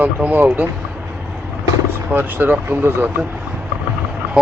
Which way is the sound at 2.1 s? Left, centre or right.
Right.